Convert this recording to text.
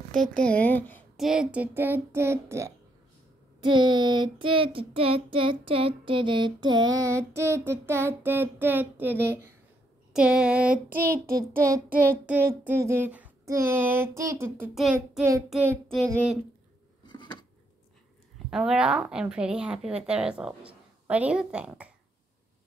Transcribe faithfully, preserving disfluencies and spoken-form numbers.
Overall, I'm pretty happy with the results. What do you think?